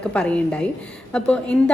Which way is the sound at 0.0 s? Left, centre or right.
Centre.